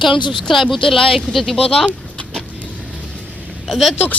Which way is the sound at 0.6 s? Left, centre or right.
Centre.